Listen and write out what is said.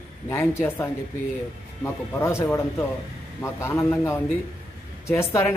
న్యాయం చేస్తా అని చెప్పి మాకు భరోసా ఇవ్వడంతో మాకు ఆనందంగా ఉంది. చేస్తారని.